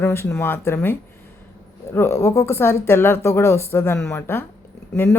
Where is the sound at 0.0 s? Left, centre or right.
Left.